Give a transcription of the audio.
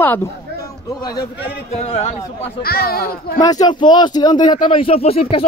Lado. Lucas, eu fiquei gritando, o Alisson passou pra lá. Mas se eu fosse, André já tava aí, se eu fosse, ia ficar só.